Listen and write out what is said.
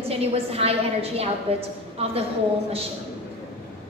Continuous high energy output of the whole machine.